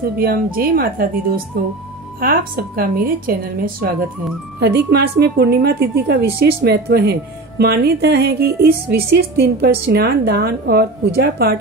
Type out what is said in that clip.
जय माता दी दोस्तों, आप सबका मेरे चैनल में स्वागत है। अधिक मास में पूर्णिमा तिथि का विशेष महत्व है। मान्यता है कि इस विशेष दिन पर स्नान, दान और पूजा पाठ।